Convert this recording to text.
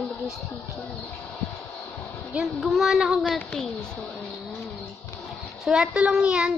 Maging sticky. Gumawa na akong ganito eh. So, ayan. So, eto lang yan.